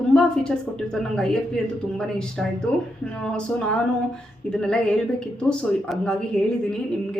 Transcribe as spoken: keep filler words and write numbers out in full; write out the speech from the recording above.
ತುಂಬ ಫೀಚರ್ಸ್ ಕೊಟ್ಟಿರ್ತಾರೆ. ನಂಗೆ I F B ಅಂತೂ ತುಂಬಾ ಇಷ್ಟ ಆಯಿತು. ಸೊ ನಾನು ಇದನ್ನೆಲ್ಲ ಹೇಳಬೇಕಿತ್ತು, ಸೊ ಹಂಗಾಗಿ ಹೇಳಿದ್ದೀನಿ ನಿಮಗೆ.